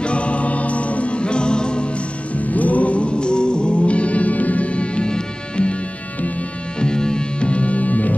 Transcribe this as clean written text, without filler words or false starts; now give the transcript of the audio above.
Gone, gone. Whoa.